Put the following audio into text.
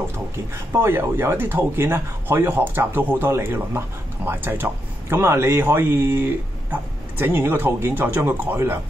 套件。不過有一啲套件咧，可以學習到好多理論啦，同埋製作。咁啊，你可以整完呢個套件，再將佢改良。